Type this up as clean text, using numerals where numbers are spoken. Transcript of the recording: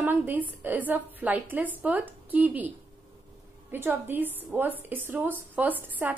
Among these is a flightless bird? Kiwi. Which of these was ISRO's first satellite?